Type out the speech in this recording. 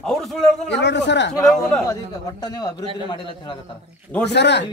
ಅವ್ರು ಸುಳ್ಳು ಹೇಳುದಿಲ್ಲ. ನೋಡ್ರಿ ಸರ, ಒಟ್ಟ ನೀವು ಅಭಿವೃದ್ಧಿ ಮಾಡಿಲ್ಲ ಅಂತ ಹೇಳಕತ್ತಾರ. ನೋಡ್ರಿ. ಸರ.